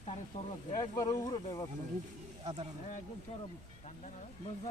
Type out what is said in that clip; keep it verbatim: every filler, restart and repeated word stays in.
একবার উপরে। একদম চরম।